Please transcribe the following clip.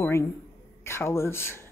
Colours.